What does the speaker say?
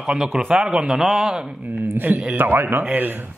Cuando cruzar, cuando no. Está guay, ¿no?